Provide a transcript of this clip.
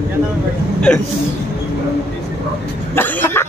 क्या नाम है भैया?